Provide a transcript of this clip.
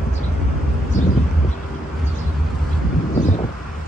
(no speech)